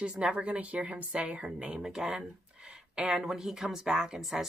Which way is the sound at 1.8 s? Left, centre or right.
Centre.